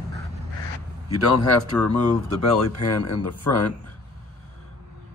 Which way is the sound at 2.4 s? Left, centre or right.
Left.